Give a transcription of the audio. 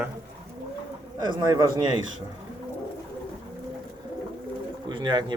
To jest najważniejsze. Później jak nie